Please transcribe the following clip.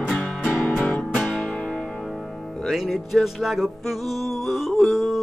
Ain't it just like a fool?